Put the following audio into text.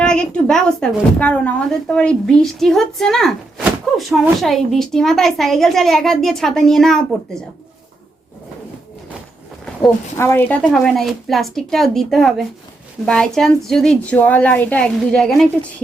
আগে একটু ব্যবস্থা করি, কারণ আমাদের তো আবার এই বৃষ্টি হচ্ছে না, খুব সমস্যা। এই বৃষ্টি মাথায় সাইকেল চালিয়ে এক হাত দিয়ে ছাতা নিয়ে না পড়তে যাও। ও আবার এটাতে হবে না, এই প্লাস্টিকটাও দিতে হবে। বাই চান্স যদি জল আর এটা এক দু জায়গায় না একটু।